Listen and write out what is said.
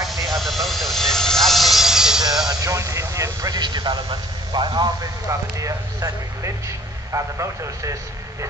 Agni and the MotoCzysz. The Agni is a joint Indian-British development by Arvind Rabadia and Cedric Lynch, and the MotoCzysz is